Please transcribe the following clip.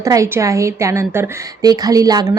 राहायचे आहे. त्यानंतर ते खाली लागणार.